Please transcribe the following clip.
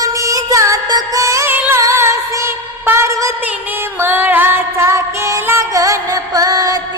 जात कैलासी, पार्वतीने मळाचा केला गणपती.